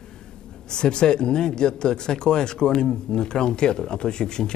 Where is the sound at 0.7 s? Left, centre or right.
Left.